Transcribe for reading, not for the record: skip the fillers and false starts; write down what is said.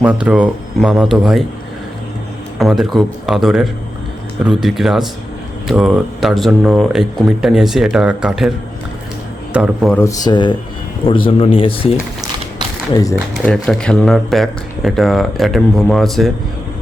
মাত্র মামাতো ভাই, আমাদের খুব আদরের রুদ্রিক রাজ। তো তার জন্য এই কুমিরটা নিয়েছি, এটা কাঠের। তারপর হচ্ছে ওর জন্য নিয়েছি এই যে একটা খেলনার প্যাক, এটা অ্যাটম বোমা আছে।